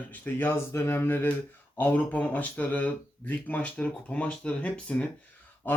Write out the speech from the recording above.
İşte yaz dönemleri, Avrupa maçları, lig maçları, kupa maçları hepsini.